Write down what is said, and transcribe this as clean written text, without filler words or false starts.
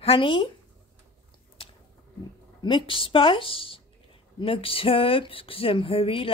Honey, mixed spice, mixed herbs, because I'm herby.